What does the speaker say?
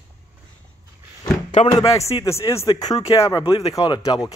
Coming to the back seat, this is the crew cab. I believe they call it a double